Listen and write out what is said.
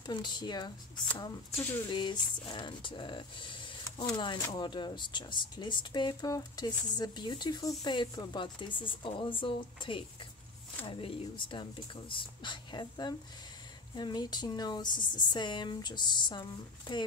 And here some to-do lists and online orders, just list paper. This is a beautiful paper, but this is also thick. I will use them because I have them. And meeting notes is the same, just some paper.